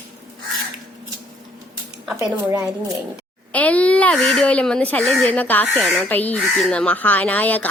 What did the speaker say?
അപ്പൊ ഇത് മുഴുവൻ അരിഞ്ഞു കഴിഞ്ഞിട്ട് എല്ലാ വീഡിയോയിലും വന്ന് ശല്യം ചെയ്യുന്ന കാക്കയാണ് കേട്ടോ ഈ ഇരിക്കുന്ന മഹാനായ.